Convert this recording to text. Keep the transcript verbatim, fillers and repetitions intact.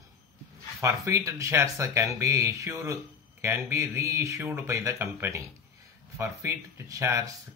Forfeited shares can be issued can be reissued by the company. Forfeited shares.